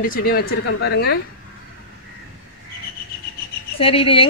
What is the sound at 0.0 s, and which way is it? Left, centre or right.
Speech, left.